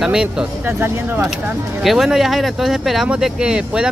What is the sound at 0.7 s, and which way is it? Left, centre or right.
Speech, right.